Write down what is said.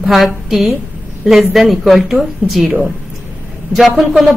ভাগ t less than equal to 0। যখন কোনো